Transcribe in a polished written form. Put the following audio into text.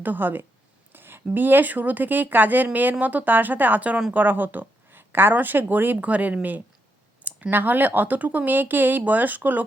হবে। বিয়ের শুরু থেকেই কাজের মেয়ের মতো তার সাথে আচরণ করা হতো, কারণ সে গরিব ঘরের মেয়ে। না হলে অতটুকু মেয়েকে এই বয়স্ক লোক।